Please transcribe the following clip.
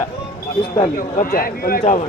45, 50, 55.